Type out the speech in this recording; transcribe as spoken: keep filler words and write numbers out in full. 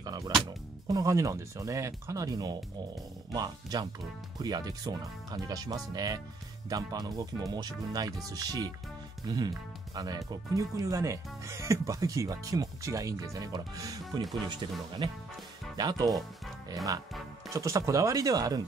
かなぐらいの、こんな感じなんですよね。かなりの、まあ、ジャンプクリアできそうな感じがしますね。ダンパーの動きも申し分ないですし、うん、あのね、これくにゅくにゅがね、バギーは気持ちがいいんですよね。このプニュプニュしてるのがね。で、あと、えー、まあ、ちょっとしたこだわりではあるん